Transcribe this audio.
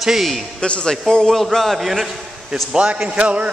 T. This is a four-wheel drive unit. It's black in color.